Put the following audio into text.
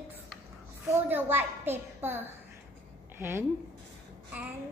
Fold the white paper. And? And.